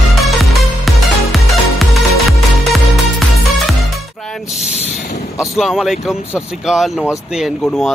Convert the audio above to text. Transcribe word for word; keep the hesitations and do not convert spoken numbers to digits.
Friends, अस्सलाम वालेकुम, सत श्री अकाल, नमस्ते and good morning.